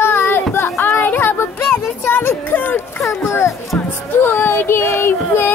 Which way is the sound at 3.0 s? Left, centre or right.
Left.